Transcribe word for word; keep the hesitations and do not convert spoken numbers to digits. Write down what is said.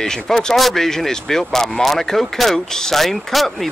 Folks, R-Vision is built by Monaco Coach, same company.